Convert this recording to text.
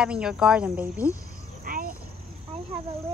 Have in your garden, baby? I have a little.